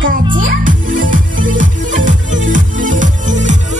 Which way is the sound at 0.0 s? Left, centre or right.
Right.